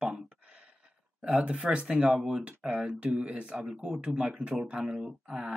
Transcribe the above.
pump. The first thing I would do is I will go to my control panel.